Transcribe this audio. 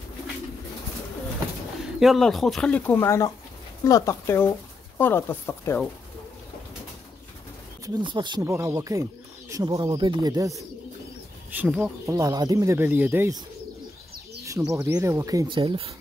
يلا الخوت خليكم معنا، لا تقطعوا ولا تستقطعوا. بالنسبة للشنبور هو كاين شنبور، هو بان ليا داز شنبور، والله العظيم الا بان ليا دايز الشنبور ديالي هو كاين تالف.